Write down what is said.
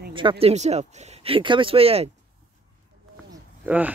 Trapped himself. Come this way, Ed.